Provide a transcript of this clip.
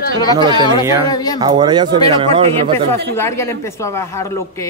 No lo tenía. Ahora ya se mira mejor. Porque ya empezó a sudar, ya le empezó a bajar lo que